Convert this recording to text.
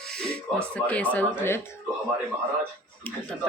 मस्त केस धुतलेत. आता.